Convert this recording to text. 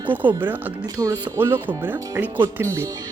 सुकं खोबरं, अगदी थोडंसं ओलं खोबरं आणि कोथिंबीर.